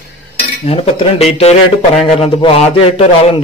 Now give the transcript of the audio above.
ഞാനിപ്പോൾ ഇത്രയും ഡീറ്റെയിൽ ആയിട്ട് പറയാൻ കാരണം ഇതിപ്പോൾ ആദ്യമായിട്ട് ഒരാൾ.